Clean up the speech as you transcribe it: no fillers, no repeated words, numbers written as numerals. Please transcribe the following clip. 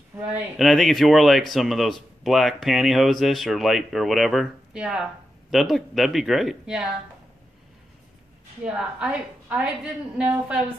Right. And I think if you wore like some of those black pantyhose-ish or light or whatever, Yeah. that'd be great. Yeah. Yeah. I didn't know if I was